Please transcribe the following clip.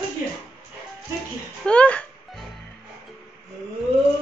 Aqui. Aqui.